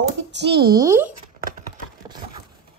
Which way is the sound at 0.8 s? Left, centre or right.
Centre.